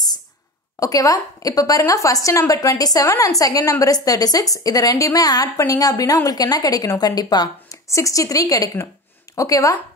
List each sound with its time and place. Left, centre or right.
0.7 s a woman's voice: left
7.9 s a woman's voice: left